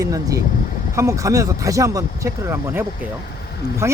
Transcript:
있는지 한번 가면서 다시 한번 체크를 한번 해볼게요.